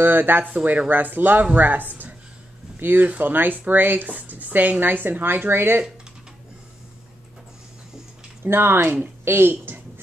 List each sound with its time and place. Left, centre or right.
0.0 s speech: right
8.5 s speech: right